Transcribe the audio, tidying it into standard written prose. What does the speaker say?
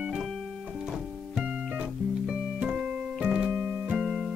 (no speech)